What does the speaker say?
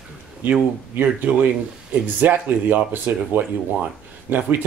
You're doing exactly the opposite of what you want. Now, if we